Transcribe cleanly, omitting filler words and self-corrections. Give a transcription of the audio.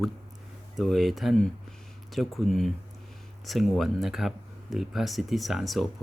โดยท่าน เจ้าคุณ สงวนนะครับ หรือพระสิทธิสารโสภ